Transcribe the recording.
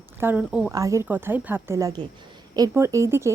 কারণ ও আগের কথাই ভাবতে লাগে। এরপর এইদিকে।